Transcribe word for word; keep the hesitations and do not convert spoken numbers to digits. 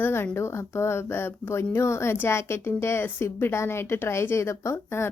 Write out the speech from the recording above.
കണ്ടു. അപ്പോൾ പൊന്നു ജാക്കറ്റിന്റെ സിബ് ഇടാനായിട്ട് ട്രൈ ചെയ്തപ്പോൾ.